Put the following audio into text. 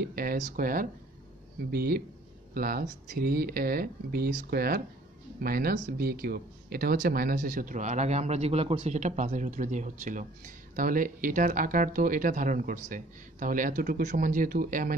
A square B plus 3 a b square minus b cube, এটা হচ্ছে মাইনাসের সূত্র। আর আগে আমরা যেগুলো করছি সেটা প্লাসের সূত্র দিয়ে হচ্ছিল। তাহলে এটার আকার তো এটা ধারণ করছে, তাহলে এতটুকু সমান যেহেতু এ।